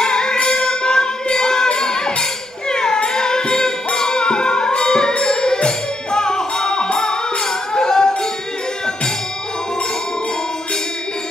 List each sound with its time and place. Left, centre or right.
0.0 s music: left